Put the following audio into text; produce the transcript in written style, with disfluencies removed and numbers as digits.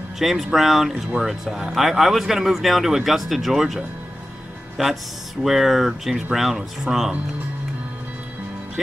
James Brown is where it's at. I was going to move down to Augusta, Georgia. That's where James Brown was from.